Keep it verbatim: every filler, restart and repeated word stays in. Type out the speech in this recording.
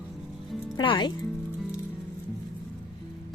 প্রায়।